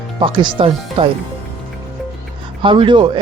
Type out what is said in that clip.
Pakistan style. हा video.